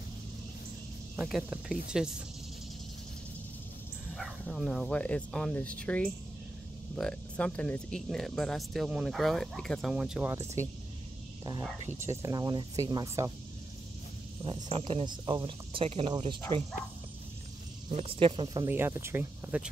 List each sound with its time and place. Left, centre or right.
1.1 s speech: centre
4.1 s speech: centre
12.2 s speech: centre
14.4 s speech: right
17.9 s speech: right; by 19.7 s centre